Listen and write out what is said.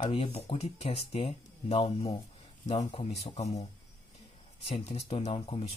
Aro ia vocative case-de noun mo, noun-ko mesoka mo. Sentence-o noun-ko.